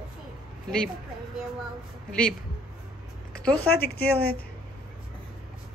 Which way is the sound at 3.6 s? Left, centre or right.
Left.